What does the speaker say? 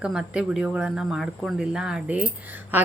ಮತ್ತೆ ವಿಡಿಯೋಗಳನ್ನು ಮಾಡ್ಕೊಂಡಿಲ್ಲ ಆ ಡೇ.